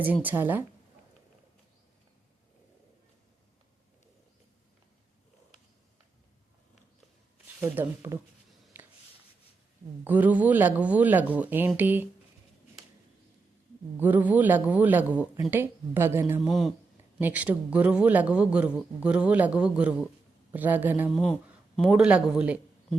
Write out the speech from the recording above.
విభజించాలా? చూద్దాం ఇప్పుడు. గురువు లఘువు లఘువు ఏంటి? గురువు లఘువు లఘువు అంటే భగనము. నెక్స్ట్ గురువు లఘువు గురువు, గురువు లఘువు గురువు రగనము. మూడు లఘువులే.